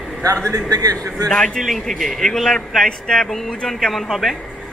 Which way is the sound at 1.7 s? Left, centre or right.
Centre.